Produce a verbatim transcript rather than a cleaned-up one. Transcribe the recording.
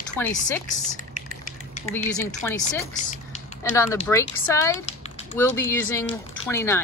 twenty-six. We'll be using twenty-six. And on the brake side, we'll be using twenty-nine.